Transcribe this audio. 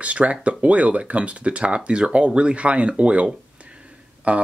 Extract the oil that comes to the top. These are all really high in oil.